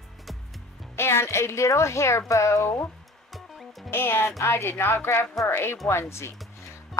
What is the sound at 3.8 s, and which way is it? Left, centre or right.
A woman's voice, left.